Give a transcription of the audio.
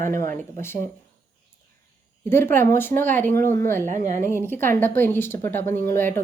സാധനമാണിത്. പക്ഷേ ഇതൊരു പ്രമോഷനോ കാര്യങ്ങളോ ഒന്നുമല്ല. എനിക്ക് കണ്ടപ്പോൾ എനിക്ക് ഇഷ്ടപ്പെട്ടു. അപ്പോൾ നിങ്ങളുമായിട്ട്.